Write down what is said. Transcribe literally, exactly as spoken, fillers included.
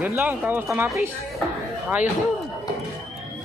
Yun lang, tapos kamatis. Ayos yun.